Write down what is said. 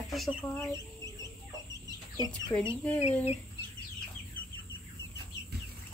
Supply. It's pretty good.